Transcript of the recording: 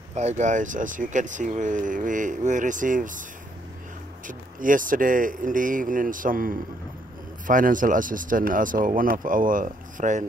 Hi guys, as you can see, we received yesterday in the evening some financial assistance as one of our friend.